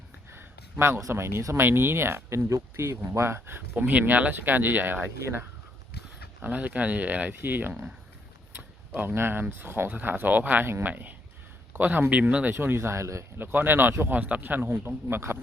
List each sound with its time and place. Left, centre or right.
0.3 s speech: right
1.6 s speech: right
3.8 s speech: right
12.5 s speech: right
13.4 s speech: right
14.2 s speech: right